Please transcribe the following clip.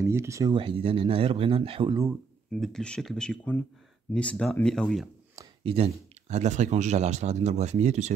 100 تساوي 1. إذا هنا غير بغينا نحاولو نبدلو الشكل باش يكون نسبة مئوية. إذا هاد la fréquence 2 على 10 غادي نضربوها في 100 تساوي.